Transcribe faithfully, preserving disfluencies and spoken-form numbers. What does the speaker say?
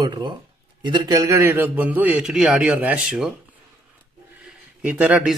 ಇದ್ರ ಕೆಳಗಡೆ ಇರೋದು ಬಂದು H D audio ರ್ಯಾಶು. ಈ ಥರ.